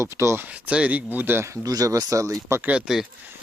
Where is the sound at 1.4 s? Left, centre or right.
Right.